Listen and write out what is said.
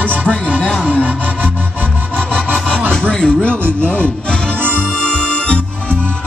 Let's bring it down now. I want to bring it really low.